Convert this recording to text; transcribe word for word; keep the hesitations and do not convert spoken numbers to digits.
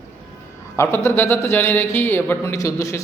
আপনাদের জ্ঞাতার্থে জানিয়ে রাখি, এই অ্যাপার্টমেন্টটি চোদ্দোশো।